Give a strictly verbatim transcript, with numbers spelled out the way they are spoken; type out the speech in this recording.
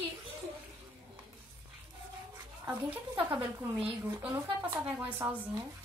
Alguém quer pintar o cabelo comigo? Eu não quero passar vergonha sozinha.